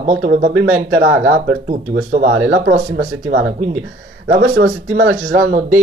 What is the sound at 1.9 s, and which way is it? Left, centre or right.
Speech, right.